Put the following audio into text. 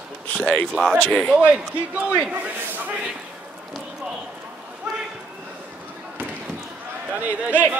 Save, Largy. Going, keep going. Danny, there's